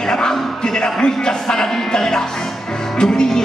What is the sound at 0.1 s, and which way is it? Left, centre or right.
Music, centre.